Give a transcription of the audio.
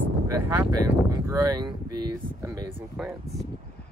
That happen when growing these amazing plants.